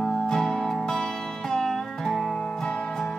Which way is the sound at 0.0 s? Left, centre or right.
Centre.